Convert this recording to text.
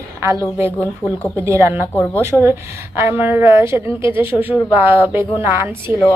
আলু, বেগুন, ফুলকপি দিয়ে রান্না করব। আর আমার সেদিনকে যে শ্বশুর বা বেগুন আনছিল,